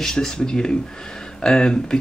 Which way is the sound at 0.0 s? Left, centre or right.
Centre.